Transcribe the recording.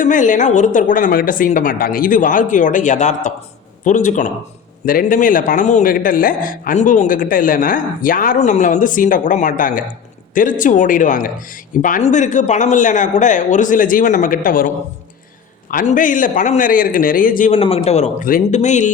ரெண்டுமே இல்லைன்னா ஒருத்தர் கூட நம்மக்கிட்ட சீண்ட மாட்டாங்க. இது வாழ்க்கையோட யதார்த்தம், புரிஞ்சுக்கணும். இந்த ரெண்டுமே இல்லை, பணமும் உங்ககிட்ட இல்லை, அன்பும் உங்ககிட்ட இல்லைன்னா யாரும் நம்மளை வந்து சீண்ட கூட மாட்டாங்க, தெரிச்சு ஓடிடுவாங்க. இப்போ அன்பு இருக்குது, பணம் இல்லைன்னா கூட ஒரு சில ஜீவன் நம்மக்கிட்ட வரும். அன்பே இல்லை, பணம் நிறைய இருக்குது, நிறைய ஜீவன் நம்மக்கிட்ட வரும். ரெண்டுமே.